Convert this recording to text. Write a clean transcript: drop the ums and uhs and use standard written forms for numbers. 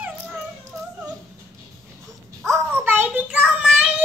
Oh, baby, go, my.